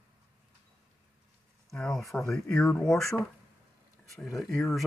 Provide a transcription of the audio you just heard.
Now for the eared washer, see the ears